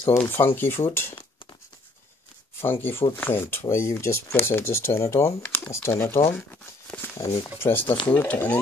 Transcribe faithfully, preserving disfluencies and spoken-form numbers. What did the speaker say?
Called Funky Foot. Funky Footprint, where you just press it, just turn it on, just turn it on, and you press the foot and